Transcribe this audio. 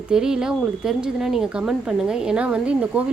தெரியல. உங்களுக்கு தெரிஞ்சதுன்னா நீங்கள் கமெண்ட் பண்ணுங்கள். ஏன்னா வந்து இந்த கோவில்.